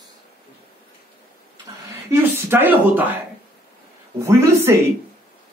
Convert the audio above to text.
ये जो स्टाइल होता है, we will say.